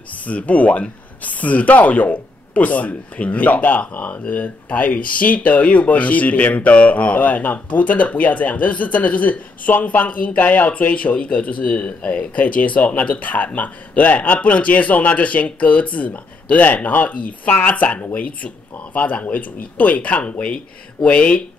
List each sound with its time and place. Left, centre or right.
0.1 s speech: left